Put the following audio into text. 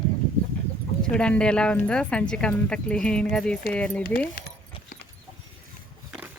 చూడండి ఎలా ఉందో, సంచికి అంతా క్లీన్గా తీసేయాలి ఇది.